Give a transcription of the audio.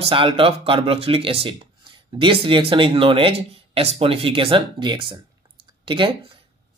Salt of carboxylic acid. This reaction is known as saponification reaction. ठीक है।